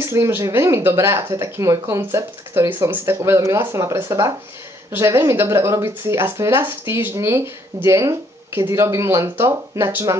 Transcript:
Myslím, že je veľmi dobré, a to je taký môj koncept, ktorý som si tak uvedomila sama pre seba, že je veľmi dobré urobiť si aspoň raz v týždni deň, kedy robím len to, na čo mám.